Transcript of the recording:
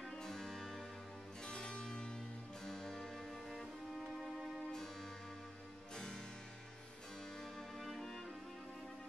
(no speech)